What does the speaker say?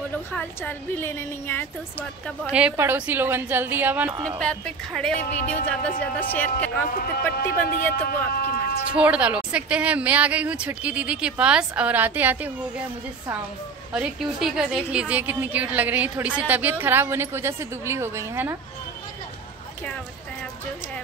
वो लोग हाल चाल भी लेने नहीं आए, तो उस बात का बहुत हे पड़ोसी लोगन जल्दी आवन। अपने पैर पे खड़े वीडियो ज्यादा से ज्यादा शेयर कर। आंखों पे पट्टी बंधी है तो वो आपकी मर्जी। छोड़ डालो। सकते हैं मैं आ गई हूँ छुटकी दीदी के पास और आते आते हो गया मुझे शाम। और ये क्यूटी को देख लीजिए कितनी क्यूट लग रही है। थोड़ी सी तबीयत खराब होने की वजह से दुबली हो गई है ना। क्या बताएं अब जो है।